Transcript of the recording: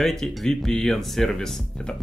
VPN-сервис. Это